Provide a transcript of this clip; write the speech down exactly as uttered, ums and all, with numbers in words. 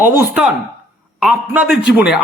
অবস্থান আপনাদের জীবনে।